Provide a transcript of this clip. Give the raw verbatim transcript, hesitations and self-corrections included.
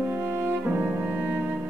(no speech)